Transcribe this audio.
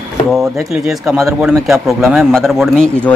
तो देख लीजिए इसका मदरबोर्ड में क्या प्रॉब्लम है। मदरबोर्ड में ये जो